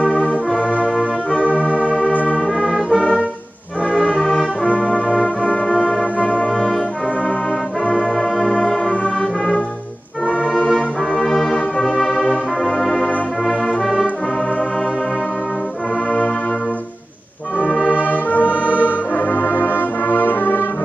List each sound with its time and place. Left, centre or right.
0.0 s music: left
1.6 s church bell: right
2.4 s music: centre
4.2 s brass instrument: centre
6.1 s music: left
9.0 s music: centre
10.4 s brass instrument: left
11.1 s brass instrument: centre
12.3 s music: centre
17.6 s brass instrument: left
18.5 s music: right
18.9 s brass instrument: left